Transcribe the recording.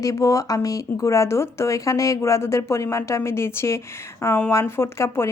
দিব আমি গুঁড়া দুধ। তো এখানে গুঁড়া দুধের পরিমাণটা আমি দিচ্ছি 1/4 কাপ।